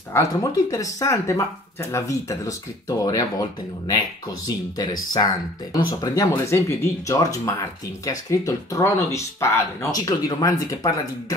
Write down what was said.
Altro molto interessante, ma cioè, la vita dello scrittore a volte non è così interessante. Non so, prendiamo l'esempio di George Martin, che ha scritto Il Trono di Spade, no? Un ciclo di romanzi che parla di